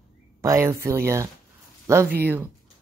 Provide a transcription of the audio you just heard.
Bye, Ophelia. Love you.